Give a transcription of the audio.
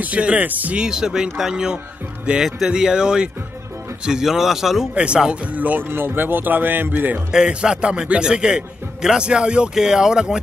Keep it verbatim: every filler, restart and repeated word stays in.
veintitrés. quince, veinte años de este día de hoy. Si Dios nos da salud, Exacto. No, lo, nos vemos otra vez en video. Exactamente. ¿Viste? Así que gracias a Dios que ahora con